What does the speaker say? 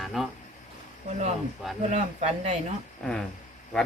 เนาะ พ่อล้อม ฝัน พ่อล้อมฝันได้เนาะ ฝัน